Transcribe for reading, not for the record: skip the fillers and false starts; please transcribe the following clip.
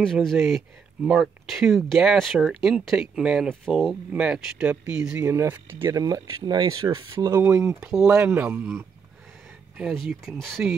Was a Mark II Gasser intake manifold matched up easy enough to get a much nicer flowing plenum. As you can see,